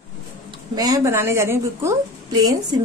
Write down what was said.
मैं बनाने जा रही हूँ बिल्कुल प्लेन।